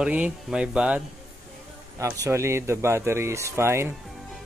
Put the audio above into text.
Sorry, my bad. Actually, the battery is fine.